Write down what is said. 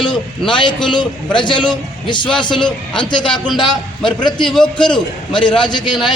నాయకులు, ప్రజలు, విశ్వాసులు, అంతేకాకుండా మరి ప్రతి ఒక్కరూ మరి రాజకీయ నాయకులు.